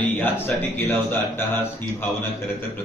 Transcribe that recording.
याचसाठी केला होता अट्टहास, ही भावना खरं तर.